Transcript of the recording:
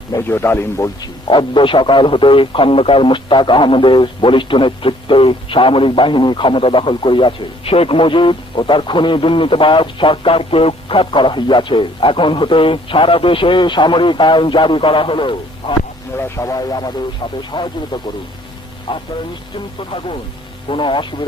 Major ডালিম বলছি। অদ্য সকাল হতে খন্দকার মুশতাক আহমদের বলিষ্ঠ নেতৃত্বে সামরিক বাহিনী ক্ষমতা দখল করিয়াছে। শেখ মুজিব ও তার খুনি দুর্নীতিবাজ সরকারকে উৎখাত করা হইয়াছে। এখন হতে সারা দেশে সামরিক আইন জারি করা হলো। আপনারা সবাই আমাদের সাথে সহযোগিতা করুন। আপনারা নিশ্চিন্ত থাকুন, কোনো অসুবিধা।